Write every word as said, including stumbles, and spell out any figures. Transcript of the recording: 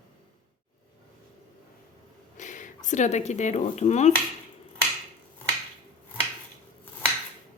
Sıradaki dereotumuz.